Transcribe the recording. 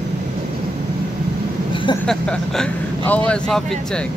Always happy check.